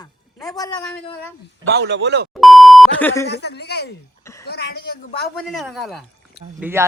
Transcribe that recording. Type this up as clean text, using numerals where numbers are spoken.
नाही बोलला का मी तुम्हाला? भाऊला बोलो. भाऊ पण नाही रंगाला. डीजे.